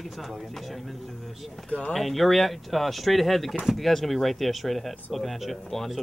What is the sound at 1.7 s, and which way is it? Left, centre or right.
Speech, left.